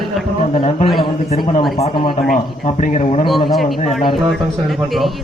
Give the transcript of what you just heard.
அந்த நண்பர்களை வந்து திரும்ப நம்ம பார்க்க மாட்டோமா அப்படிங்கிற உணர்வுல தான் வந்து எல்லாரும் ஃபங்க்ஷன் இது பண்ணுறோம்.